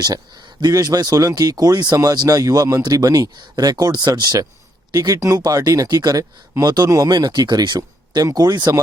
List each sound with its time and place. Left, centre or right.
0.6 s speech: right
5.4 s speech: right
6.8 s speech: right
7.1 s speech: right